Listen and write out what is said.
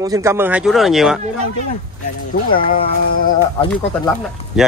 Cũng xin cảm ơn hai chú rất là nhiều ạ. Chú ở dưới có tình lắm đó. Dạ.